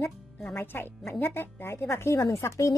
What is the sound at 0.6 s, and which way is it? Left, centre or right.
A woman's voice, left.